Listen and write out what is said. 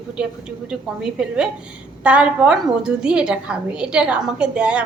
ফুটিয়ে ফুটিয়ে ফুটিয়ে কমিয়ে ফেলবে, তারপর মধু দিয়ে এটা খাবে। এটা আমাকে দেয়।